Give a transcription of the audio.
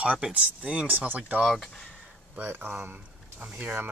Carpet stinks, smells like dog. But I'm here. I'm